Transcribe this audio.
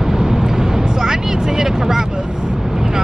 So I need to hit a Carrabba's, you know.